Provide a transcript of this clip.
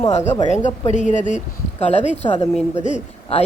வழங்கப்படுகிறது. கலவை சாதம் என்பது.